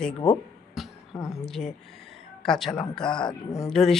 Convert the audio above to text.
দেখব যে কাঁচা লঙ্কা যদি।